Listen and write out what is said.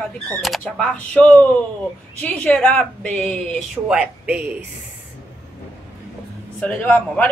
E comente abaixo. Ginger Ale Schweppes. それでは回り。